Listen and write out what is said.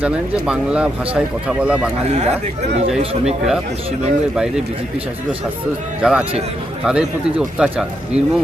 জানেন যে বাংলা ভাষায় কথা বলা বাঙালিরা, পরিযায়ী শ্রমিকরা পশ্চিমবঙ্গের বাইরে বিজেপি শাসিত স্বাস্থ্য যারা আছে তাদের প্রতি যে অত্যাচার, নির্মম।